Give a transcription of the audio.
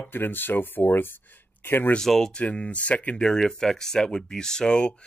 And so forth can result in secondary effects that would be so